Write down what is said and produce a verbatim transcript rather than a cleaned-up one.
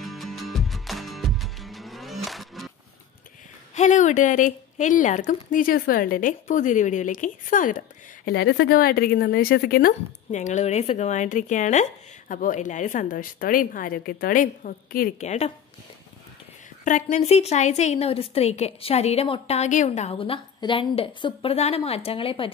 Hello കൂട്ടുകാരെ, എല്ലാവർക്കും നീച്ചൂസ് വേൾഡിന്റെ പുതിയൊരു വീഡിയോയിലേക്ക് സ്വാഗതം. എല്ലാവരും സുഖമായിട്ടിരിക്കുന്നെന്ന് വിശ്വസിക്കുന്നു. ഞങ്ങളിവിടെ സുഖമായിട്ടിരിക്കുകയാണ്. അപ്പോൾ എല്ലാവരും സന്തോഷത്തോടെയും ആരോഗ്യത്തോടെയും ഒക്കെ ഇരിക്കുക കേട്ടോ. പ്രഗ്നൻസി ട്രൈ ചെയ്യുന്ന ഒരു സ്ത്രീക്ക് ശരീരം ഒട്ടാകെ ഉണ്ടാകുന്ന രണ്ട് സുപ്രധാന മാറ്റങ്ങളെ പറ്റി.